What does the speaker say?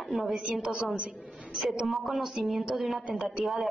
911. Se tomó conocimiento de una tentativa de